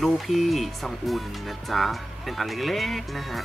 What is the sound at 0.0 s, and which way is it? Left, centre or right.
Speech, centre.